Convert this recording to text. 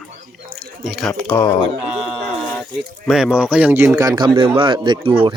นี่ครับก็ แม่มอก็ยังยืนการคำเดิมว่าเด็กอยู่